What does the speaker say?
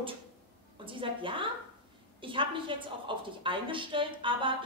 Und sie sagt, ja, ich habe mich jetzt auch auf dich eingestellt, aber